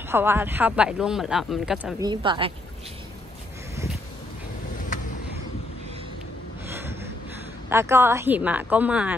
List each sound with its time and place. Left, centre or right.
0.1 s speech: centre
2.0 s speech: centre
7.7 s speech: centre